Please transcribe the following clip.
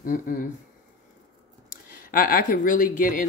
I could really get in.